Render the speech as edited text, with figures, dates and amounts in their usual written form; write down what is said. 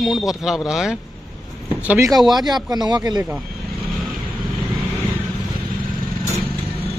Mood बहुत ख़राब रहा है सभी का हुआ आज आपका नौवा के का।